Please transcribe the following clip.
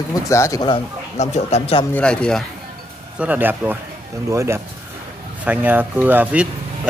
Mức giá chỉ có là 5.800.000 như này thì rất là đẹp rồi, tương đối đẹp. Phanh cưa vít.